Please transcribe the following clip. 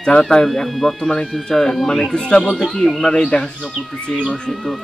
যারা তার এখন বর্তমানে কিছুটা, মানে কিছুটা বলতে কি ওনারাই দেখাশোনা করতেছে এই বয়সে। তো।